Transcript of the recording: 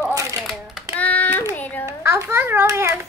All together. Our first row we have.